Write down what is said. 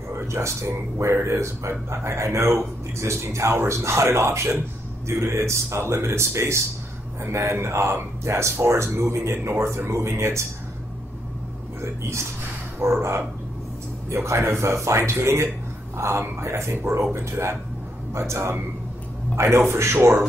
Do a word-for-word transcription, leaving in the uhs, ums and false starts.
You know, adjusting where it is, but I, I know the existing tower is not an option due to its uh, limited space. And then, um, yeah, as far as moving it north or moving it, was it east, or uh, you know, kind of uh, fine tuning it, um, I, I think we're open to that. But um, I know for sure.